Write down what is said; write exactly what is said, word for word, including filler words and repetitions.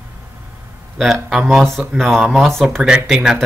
That I'm also no, I'm also predicting that the